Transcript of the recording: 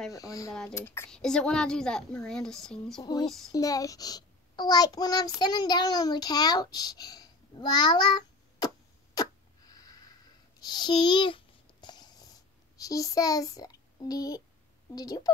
Favorite one that I do? Is it when I do that Miranda Sings voice? No. Like when I'm sitting down on the couch, Lila, she says, did you put